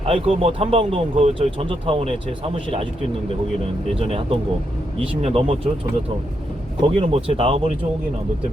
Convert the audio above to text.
아니 그 뭐 탄방동 그 저기 전자타운에 제 사무실이 아직도 있는데 거기는 예전에 하던 거 20년 넘었죠, 전자타운. 거기는 뭐 제 나와버리죠, 거기는 롯데.